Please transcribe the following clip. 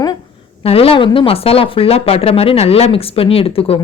நல்லா வந்து மசாலா ஃபுல்லாக படுற மாதிரி நல்லா மிக்ஸ் பண்ணி எடுத்துக்கோங்க.